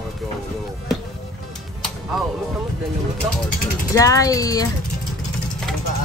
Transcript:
Jai.